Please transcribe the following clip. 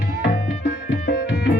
(no speech)